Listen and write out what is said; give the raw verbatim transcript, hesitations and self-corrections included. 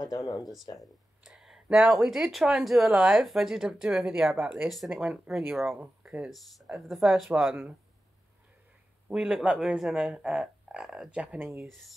I don't understand. Now, we did try and do a live. I did do a video about this, and it went really wrong, 'cause the first one, we looked like we was in a, a, a Japanese.